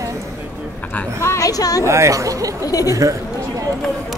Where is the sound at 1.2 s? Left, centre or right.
Left.